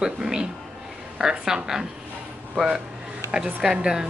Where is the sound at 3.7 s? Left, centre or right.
Centre.